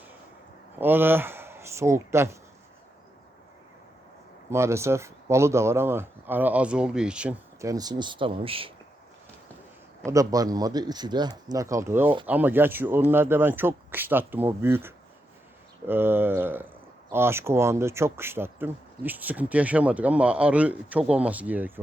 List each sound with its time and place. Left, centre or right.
0.8 s speech: centre
4.5 s speech: centre
10.1 s speech: centre